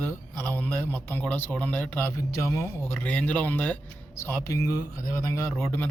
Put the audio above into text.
అలా ఉంది మొత్తం కూడా చూడండి. ట్రాఫిక్ జాము ఒక రేంజ్లో ఉంది. షాపింగ్ అదేవిధంగా రోడ్డు మీద.